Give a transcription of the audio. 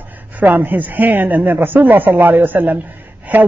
from his hand, and then Rasulullah sallallahu alaihi wasallam held